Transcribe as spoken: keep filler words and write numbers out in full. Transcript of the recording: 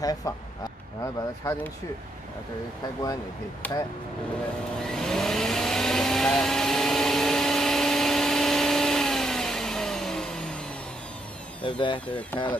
开放啊，然后把它插进去，啊，这是开关，你可以开，对不对？开，对不对？这就开了。